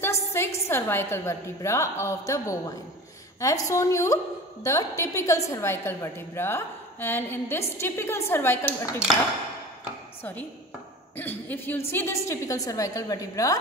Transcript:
The sixth cervical vertebra of the bovine. I have shown you the typical cervical vertebra, and in this typical cervical vertebra, sorry, if you see this typical cervical vertebra,